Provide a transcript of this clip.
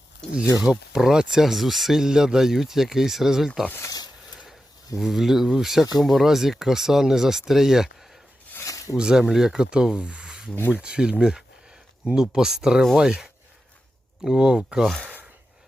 Його праця, зусилля дають якийсь результат. В всякому разі коса не застряє у землю, як ото в мультфільмі "Ну постривай вовка".